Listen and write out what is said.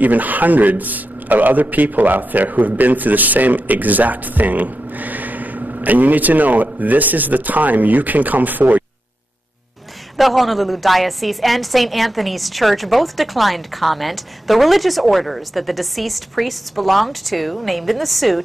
Even hundreds of other people out there who have been through the same exact thing. And you need to know this is the time you can come forward. The Honolulu Diocese and St. Anthony's Church both declined comment. The religious orders that the deceased priests belonged to, named in the suit,